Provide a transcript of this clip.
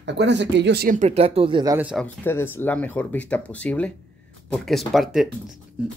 Acuérdense que yo siempre trato de darles a ustedes la mejor vista posible, porque es parte.